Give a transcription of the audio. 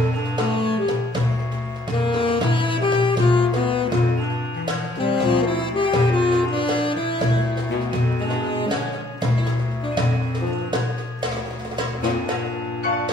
(no speech)